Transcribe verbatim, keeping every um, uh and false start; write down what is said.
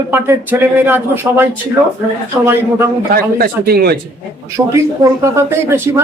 পার্টের ছেলেমেয়েরা আজকে সবাই ছিল, সবাই মোটামুটি। কোথায় কোথায় শুটিং হয়েছে? শুটিং কলকাতাতেই বেশিরভাগ।